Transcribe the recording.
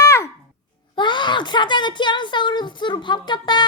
와, 사자가 티라노사우루스로 바뀌었다.